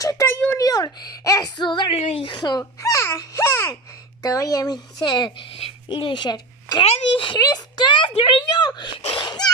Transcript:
Junior! Eso, dale, hijo. ¡Ja, ja! Te voy a vencer. Y dice, ¿qué dijiste, niño?